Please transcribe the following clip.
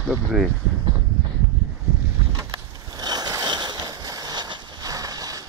Dobrze jest.